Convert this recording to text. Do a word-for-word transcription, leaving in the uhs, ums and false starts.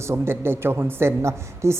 สมเด็จเดโชฮุนเซนเนาะที่